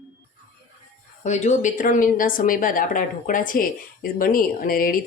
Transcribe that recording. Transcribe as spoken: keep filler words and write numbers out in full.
હવે જો બે ત્રણ મિનિટના સમય બાદ આપણા ઢોકળા છે એ બની અને રેડી.